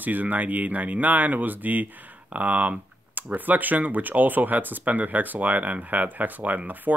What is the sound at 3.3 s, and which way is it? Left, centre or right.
Speech, right.